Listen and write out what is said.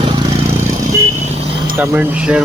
Comment, share.